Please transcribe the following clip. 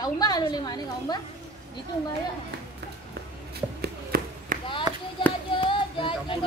Umbah lu lima ni, umbah. Itu umbah ya. Jaja, jaja, jaja.